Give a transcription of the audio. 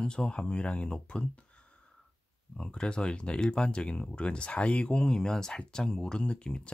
산소 함유량이 높은 그래서 일반적인 우리가 이제 420이면 살짝 무른 느낌 있잖아요.